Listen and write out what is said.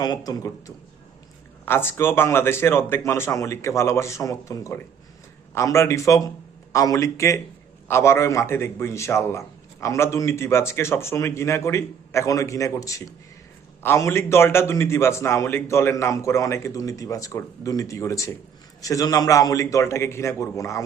সমর্থন করত। আজকেও বাংলাদেশের অর্ধেক মানুষ আওয়ামী লীগকে ভালোবাসা, সমর্থন করে। আমরা রিফর্ম আওয়ামী লীগকে আবারও মাঠে দেখব ইনশাআল্লাহ। আমরা দুর্নীতিবাজকে সবসময় ঘৃণা করি, এখনও ঘৃণা করছি। আওয়ামী লীগ দলটা দুর্নীতিবাজ না, আওয়ামী লীগ দলের নাম করে অনেকে দুর্নীতি করেছে, সেজন্য আমরা আওয়ামী লীগ দলটাকে ঘৃণা করব না।